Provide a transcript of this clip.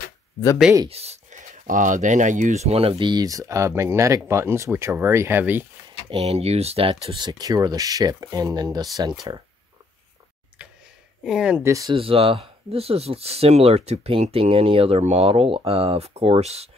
the base. Then I use one of these magnetic buttons, which are very heavy, and use that to secure the ship in the center. And this is similar to painting any other model. Of course,